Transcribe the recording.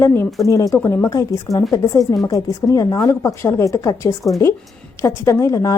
నేనైతే ఒక నిమ్మకాయ తీసుకున్నాను, పెద్ద సైజు నిమ్మకాయ తీసుకుని ఇలా 4 పక్షాలుగా అయితే కట్ చేసుకోండి. ఖచ్చితంగా ఇలా